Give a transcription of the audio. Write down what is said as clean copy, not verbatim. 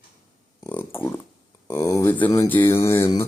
വിതരണം ചെയ്യുന്നതെന്ന്.